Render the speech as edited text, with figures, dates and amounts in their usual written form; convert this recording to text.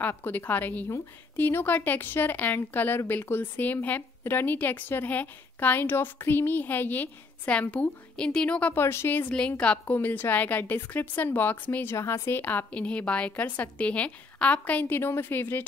आपको दिखा रही हूँ। तीनों का texture and colour बिल्कुल सेम है, रनी टेक्सचर है, kind of creamy है ये शैम्पू। इन तीनों का परचेज लिंक आपको मिल जाएगा डिस्क्रिप्शन बॉक्स में, जहां से आप इन्हें बाय कर सकते हैं। आपका इन तीनों में फेवरेट